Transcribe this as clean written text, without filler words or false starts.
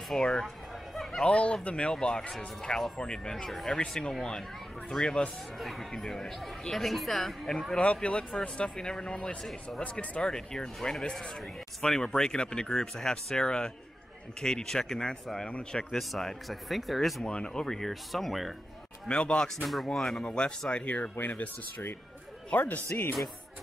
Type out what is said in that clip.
For all of the mailboxes in California Adventure, every single one. The three of us, I think we can do it. I think so. And it'll help you look for stuff we never normally see. So let's get started here in Buena Vista Street. It's funny, we're breaking up into groups. I have Sarah and Katie checking that side. I'm going to check this side because I think there is one over here somewhere. Mailbox number one on the left side here of Buena Vista Street. Hard to see with